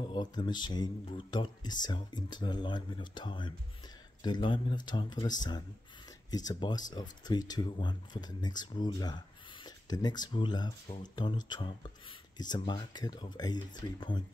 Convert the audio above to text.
Of the machine will dot itself into the alignment of time. The alignment of time for the sun is the boss of 321 for the next ruler. The next ruler for Donald Trump is the market of 83.